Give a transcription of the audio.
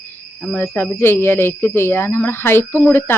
നമ്മൾ സബ് ചെയ്യുക, ലൈക്ക് ചെയ്യുക, നമ്മുടെ ഹൈപ്പും കൂടി.